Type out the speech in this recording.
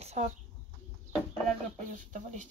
Să aleargă pe jos să tăvălește.